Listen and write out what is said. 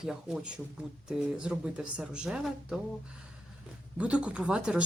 Я хочу зробити все рожеве, то буду купувати рожеве.